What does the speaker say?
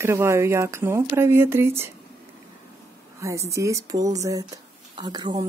Открываю я окно проветрить, а здесь ползает огромный.